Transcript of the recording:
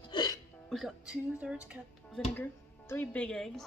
We got 2/3 cup vinegar, 3 big eggs.